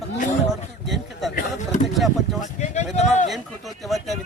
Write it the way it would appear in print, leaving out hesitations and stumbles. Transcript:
मैदानावरती गेम खेळतात, पण प्रत्यक्ष आपण जेव्हा मैदानावर गेम खेळतो तेव्हा त्या.